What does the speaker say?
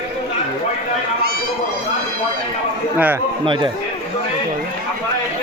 হ্যাঁ, 9টায়।